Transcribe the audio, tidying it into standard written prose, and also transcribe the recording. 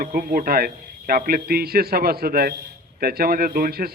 खूप मोठा आहे की आपले 300 सभासद आहे, त्याच्यामध्ये 200.